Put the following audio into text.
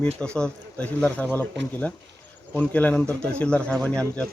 मी तसंच तहसीलदार साहेबाला फोन केला. फोन केल्यानंतर तहसीलदार साहेबांनी आमच्या.